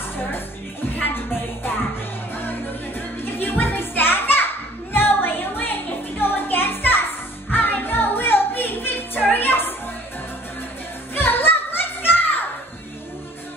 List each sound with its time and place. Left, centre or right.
0.9 s music: left
2.3 s music: left
11.1 s music: left